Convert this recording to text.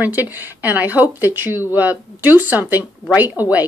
Printed, and I hope that you do something right away.